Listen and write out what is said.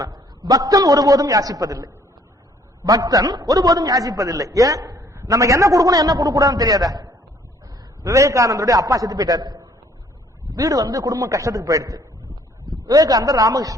பக்தன் ஒருபோதும் யாசிப்பதில்லை. பக்தன் ஒருபோதும் யாசிப்பதில்லை. ஏன்? நமக்கு என்ன கொடுக்கணும் என்ன கொடுக்க கூடாதுன்னு தெரியாதா? விவேகானந்தருடைய அப்பா செத்து போயிட்டார். வீடு வந்து குடும்பம் கஷ்டத்துக்கு போயிடுச்சு. விவேகானந்தர் ராமகிருஷ்ண